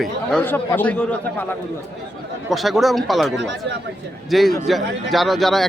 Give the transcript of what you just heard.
আমাদের সব কষাই গরু আছে, পালা গরু আছে। কষা গরু এবং পালার গরু আছে। যে যারা যারা।